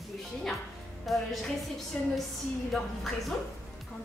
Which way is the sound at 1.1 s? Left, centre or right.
Centre.